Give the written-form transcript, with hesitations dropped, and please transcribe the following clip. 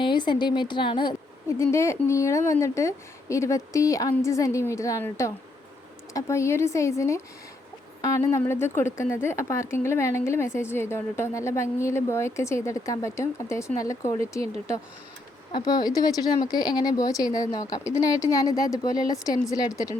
7 സെൻറ്റിമീറ്ററാണ്. ഇതിന്റെ നീളം വന്നിട്ട് 25 സെൻറ്റിമീറ്ററാണ് കേട്ടോ. അപ്പോൾ ഈ ഒരു സൈസിന് ആണ് നമ്മളിത് കൊടുക്കുന്നത്. അപ്പോൾ ആർക്കെങ്കിലും വേണമെങ്കിൽ മെസ്സേജ് ചെയ്തോളൂ കേട്ടോ. നല്ല ഭംഗിയിൽ ബോയൊക്കെ ചെയ്തെടുക്കാൻ പറ്റും. അത്യാവശ്യം നല്ല ക്വാളിറ്റി ഉണ്ട് കേട്ടോ. അപ്പോൾ ഇത് വെച്ചിട്ട് നമുക്ക് എങ്ങനെ ബോ ചെയ്യുന്നത് നോക്കാം. ഇതിനായിട്ട് ഞാനിത് അതുപോലെയുള്ള സ്റ്റെൻസിൽ എടുത്തിട്ടുണ്ട്.